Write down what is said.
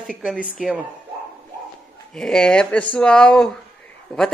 Ficando o esquema. É, pessoal. Eu vou até